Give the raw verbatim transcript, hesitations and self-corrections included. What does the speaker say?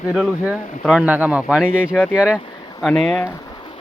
કરેલું છે. ત્રણ નાકામાં પાણી જાય છે અત્યારે અને.